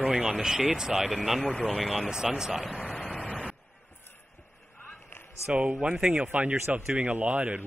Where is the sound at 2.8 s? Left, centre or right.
Left.